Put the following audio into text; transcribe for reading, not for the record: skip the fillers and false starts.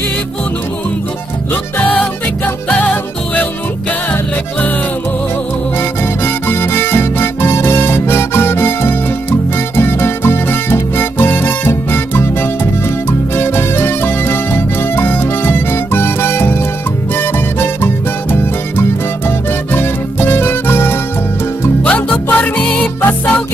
Vivo no mundo, lutando e cantando, eu nunca reclamo. Quando por mim passa alguém.